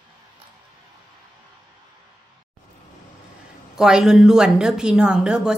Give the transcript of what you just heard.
ก้อยล้วนๆ เด้อพี่น้องเด้อ บ่